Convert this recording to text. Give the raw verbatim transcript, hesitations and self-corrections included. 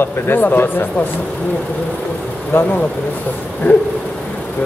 pedeset osam. Da, nula pedeset osam.